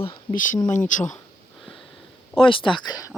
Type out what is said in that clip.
Більше нема нічого. Ось так.